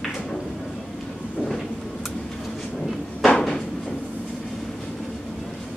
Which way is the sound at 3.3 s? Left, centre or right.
Centre.